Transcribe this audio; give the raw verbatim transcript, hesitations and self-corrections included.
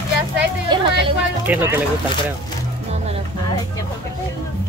Y aceite, yo no sé cuál. ¿Qué es lo que le gusta a Alfredo? No, no lo puedo.